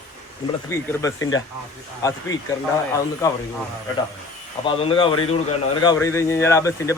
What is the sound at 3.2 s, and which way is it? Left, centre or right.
Speech, centre.